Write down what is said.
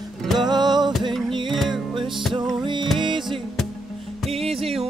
Loving you is so easy, easy.